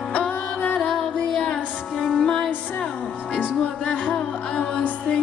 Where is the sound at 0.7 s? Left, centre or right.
Centre.